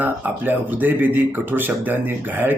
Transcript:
आपल्या हृदयभेदी कठोर शब्दांनी घायाळ.